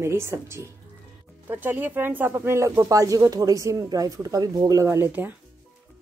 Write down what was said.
मेरी सब्जी। तो चलिए फ्रेंड्स, आप अपने गोपाल जी को थोड़ी सी ड्राई फ्रूट का भी भोग लगा लेते हैं।